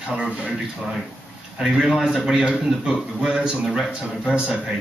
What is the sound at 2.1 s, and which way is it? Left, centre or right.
Speech, centre.